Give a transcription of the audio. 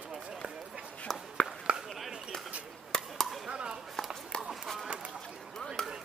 Time out. 5.